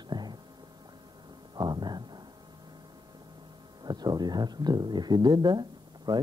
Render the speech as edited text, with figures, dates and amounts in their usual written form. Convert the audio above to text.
Name. Amen. That's all you have to do. If you did that, right?